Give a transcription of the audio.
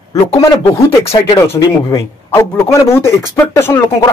ଲୋକମାନେ ବହୁତ ଏକ୍ସାଇଟେଡ୍ ଅଛନ୍ତି ମୁଭି ପାଇଁ, ଆଉ ଲୋକମାନେ ବହୁତ ଏକ୍ସପେକ୍ଟେସନ ଲୋକଙ୍କର।